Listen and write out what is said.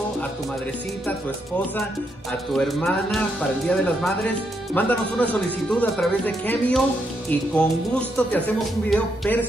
A tu madrecita, a tu esposa, a tu hermana para el Día de las Madres. Mándanos una solicitud a través de Cameo y con gusto te hacemos un video personal.